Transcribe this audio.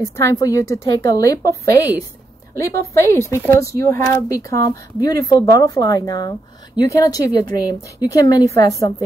It's time for you to take a leap of faith. Leap of faith, because you have become beautiful butterfly now. You can achieve your dream. You can manifest something.